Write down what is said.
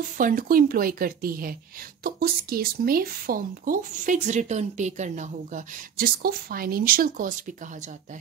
Fund को employ करती है, तो उस केस में फर्म को फिक्स रिटर्न पे करना होगा, जिसको फाइनेंशियल कॉस्ट भी कहा जाता है।